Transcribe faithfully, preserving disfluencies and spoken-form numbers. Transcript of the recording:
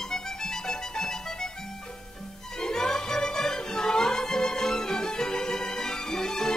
إلى حلم.